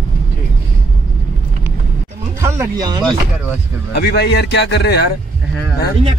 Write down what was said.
ठीक। ठंड लगी जानी। बस कर, बस कर, बस। अभी भाई यार क्या कर रहे हो यार?